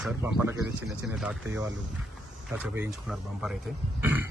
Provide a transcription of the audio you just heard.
Sir బంపర్లకి అయితే చిన్న చిన్న తాకితే వాళ్ళు టచ్ వేయించుకున్నారు బంపర్ అయితే.